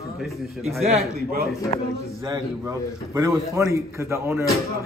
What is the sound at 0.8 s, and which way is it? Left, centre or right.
Speech, right.